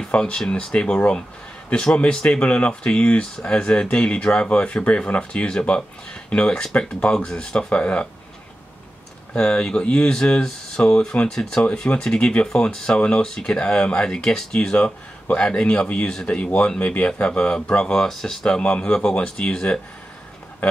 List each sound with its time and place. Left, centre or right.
0.0 s speech: centre
9.3 s speech: centre
17.9 s speech: centre
18.4 s speech: left